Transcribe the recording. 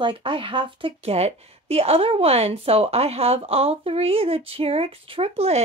Like, I have to get the other one. So I have all three, the Cherrix triplet.